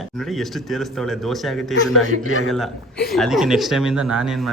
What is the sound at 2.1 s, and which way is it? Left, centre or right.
Speech, left.